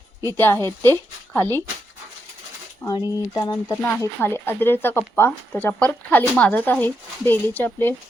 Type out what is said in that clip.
इथे आहेत ते खाली. आणि त्यानंतर ना आहे खाली अद्रेचा कप्पा, त्याच्या परत खाली माझाच आहे डेलीचे आपले.